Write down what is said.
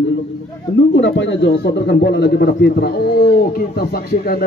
Menunggu nampaknya Jo, sodorkan bola lagi pada Fitra. Oh, kita saksikan.